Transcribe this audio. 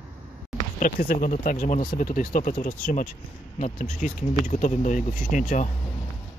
W praktyce wygląda tak, że można sobie tutaj stopę cały czas trzymać nad tym przyciskiem i być gotowym do jego wciśnięcia.